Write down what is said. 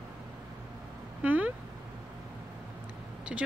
Hmm? Did you